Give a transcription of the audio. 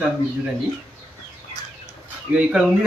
మీరు చూడండి, ఇక ఇక్కడ ఉంది.